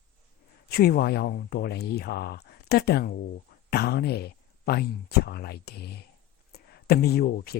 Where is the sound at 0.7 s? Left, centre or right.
Left.